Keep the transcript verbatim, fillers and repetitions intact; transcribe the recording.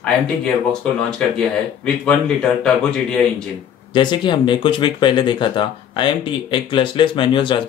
I M T gearbox को launch कर दिया है with one litre turbo G D I engine. जैसे कि हमने कुछ वीक पहले देखा था, I am T एक क्लचलेस मैनुअल।